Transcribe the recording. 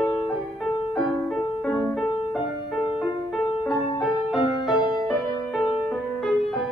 (no speech)